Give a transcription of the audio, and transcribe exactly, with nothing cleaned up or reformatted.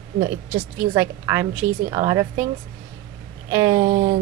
You know, it just feels like I'm chasing a lot of things. And